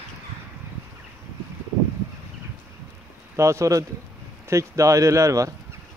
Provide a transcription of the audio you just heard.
Daha sonra tek daireler var.